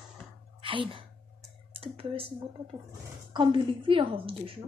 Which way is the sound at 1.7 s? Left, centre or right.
Right.